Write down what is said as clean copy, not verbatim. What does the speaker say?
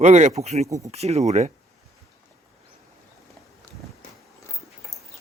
왜 그래? 복순이 꾹꾹 찔르고 그래?